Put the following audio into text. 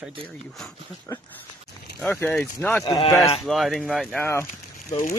I dare you. Okay, it's not the best lighting right now, but we.